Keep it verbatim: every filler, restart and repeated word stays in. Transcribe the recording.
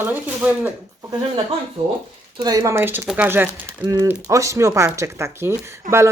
Baloniki to powiem, pokażemy na końcu. Tutaj mama jeszcze pokaże mm, ośmiopaczek taki. Balon.